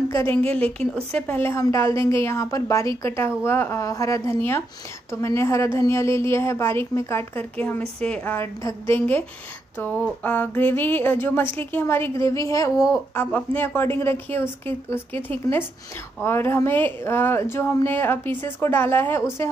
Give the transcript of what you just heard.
करेंगे, लेकिन उससे पहले हम डाल देंगे यहाँ पर बारीक कटा हुआ हरा धनिया। तो मैंने हरा धनिया ले लिया है, बारीक में काट करके हम इसे ढक देंगे। तो ग्रेवी जो मछली की हमारी ग्रेवी है वो आप अपने अकॉर्डिंग रखिए उसकी थिकनेस। और हमें जो हमने पीसेस को डाला है उसे।